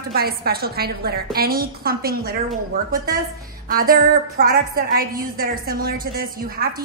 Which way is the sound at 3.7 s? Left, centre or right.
Right.